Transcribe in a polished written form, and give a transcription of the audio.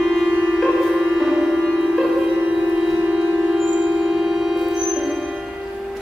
(no speech)